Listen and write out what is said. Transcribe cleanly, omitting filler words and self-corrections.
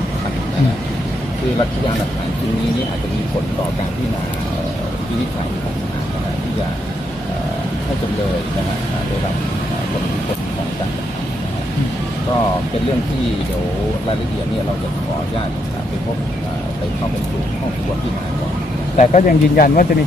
นะฮะ คือหลักพยานหลักฐานชิ้นนี้นี่อาจจะมีผลต่อการพิจารณา วินิจฉัยของศาลนะฮะที่จะ ให้จำเลยนะฮะได้รับ ผลอิทธิพลของการกระทำนะฮะ ก็เป็นเรื่องที่เดี๋ยวรายละเอียดเนี่ยเราจะขออนุญาตไปพบ ไปเข้าไปสู่ห้องสืบพิจารณาก่อน แต่ก็ยังยืนยันว่าจะมี